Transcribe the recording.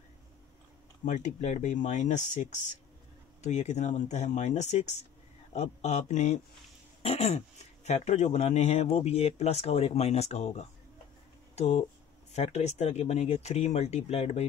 multiplied by -6, तो ये कितना बनता है -6। अब आपने फैक्टर जो बनाने हैं वो भी एक प्लस का और एक माइनस का होगा, तो फैक्टर इस तरह के बनेंगे 3 मल्टीप्लाइड बाई।